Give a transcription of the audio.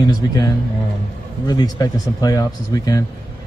This weekend, really expecting some playoffs this weekend.